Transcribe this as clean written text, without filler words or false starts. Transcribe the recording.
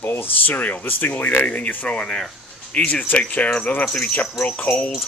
Bowl of cereal. This thing will eat anything you throw in there. Easy to take care of. Doesn't have to be kept real cold.